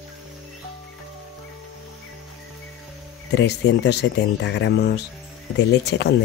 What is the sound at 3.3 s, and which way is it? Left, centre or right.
Speech, left.